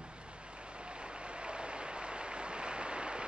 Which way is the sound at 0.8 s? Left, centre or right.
Right.